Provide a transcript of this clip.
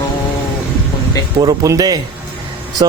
Punde. Puro punde. So,